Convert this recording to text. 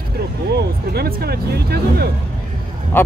Trocou, os problemas que ela tinha a gente resolveu. A